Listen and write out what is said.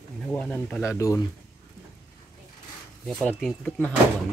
Hawanan pala doon. Kaya pala tingin ko, ba't mahawan?